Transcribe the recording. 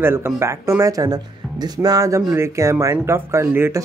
Welcome back to my channel, जिसमें आज हम लेके आए माइनक्राफ्ट का लेटेस्ट।